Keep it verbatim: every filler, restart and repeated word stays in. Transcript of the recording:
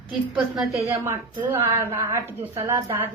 तिथपासनं त्याच्या मागचं आ- आठ दिवसाला दहा.